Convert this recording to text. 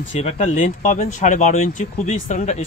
একটা লেন্থ পাবেন 12.5 ইঞ্চি, খুবই স্ট্যান্ডার্ড।